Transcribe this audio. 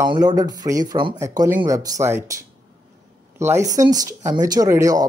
Downloaded free from Echolink website. Licensed amateur radio